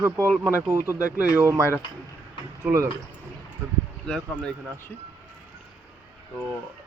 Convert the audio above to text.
পল মানে কবুতর দেখলে ও মায়েরা চলে যাবে। তো যাই হোক, আমরা এখানে আসি। তো।